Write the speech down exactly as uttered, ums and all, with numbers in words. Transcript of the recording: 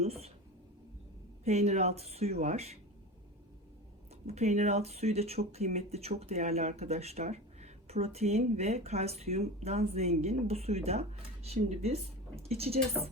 Peynir altı suyu var. Bu peynir altı suyu da çok kıymetli, çok değerli arkadaşlar. Protein ve kalsiyumdan zengin. Bu suyu da şimdi biz içeceğiz.